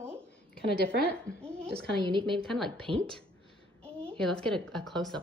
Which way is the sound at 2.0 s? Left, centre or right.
Centre.